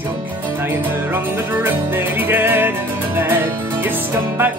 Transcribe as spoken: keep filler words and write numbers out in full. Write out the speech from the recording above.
Lying there on the drip, nearly dead in the bed. You scumbag.